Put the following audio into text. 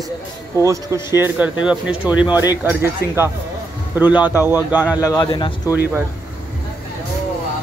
Post को share करते हुए अपनी स्टोरी में और एक अरिजीत सिंह का रुलाता हुआ गाना लगा देना स्टोरी पर।